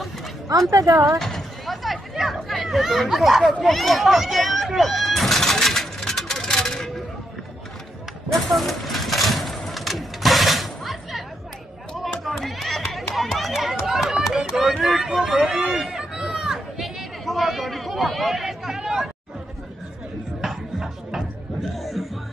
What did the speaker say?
Amper daar. Kom aan, Donnie. Kom aan, Donnie. Kom aan.